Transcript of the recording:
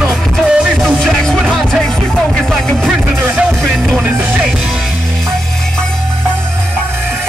To all these new jacks with hot takes, we focus like a prisoner hell-bent on escape.